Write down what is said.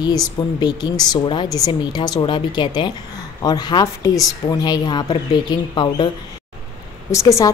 Spoon baking soda, जिसे मीठा soda भी कहते हैं, और हाफ टी स्पून है यहाँ पर बेकिंग पाउडर। उसके साथ।